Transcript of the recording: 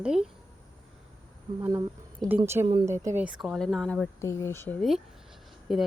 మనం దించే ముందు అయితే వేసుకోవాలి, నానబెట్టి వేసేది. ఇది.